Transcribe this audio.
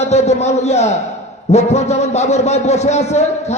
লুৎফুজ্জামান বাবর ভাই বসে আছে।